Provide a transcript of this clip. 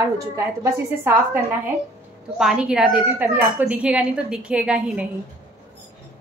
हो चुका है, तो बस इसे साफ़ करना है। तो पानी गिरा देती हूँ, तभी आपको दिखेगा, नहीं तो दिखेगा ही नहीं।